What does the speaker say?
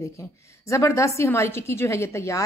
देखें ज़बरदस्त सी हमारी चिक्की जो है ये तैयार।